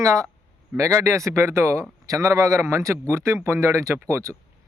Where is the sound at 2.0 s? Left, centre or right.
Right.